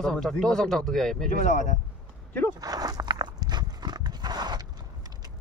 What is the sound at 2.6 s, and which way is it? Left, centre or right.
Horse, right.